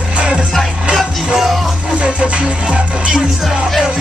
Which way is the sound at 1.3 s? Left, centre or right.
Centre.